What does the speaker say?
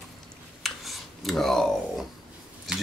Oh.